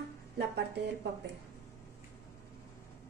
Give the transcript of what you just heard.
La parte del papel.